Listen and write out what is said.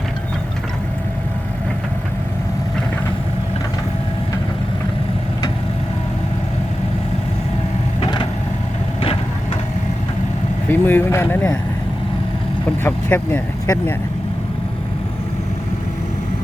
ฝีมือเหมือนกันนะเนี่ย คนขับแคปเนี่ยแคทเนี่ย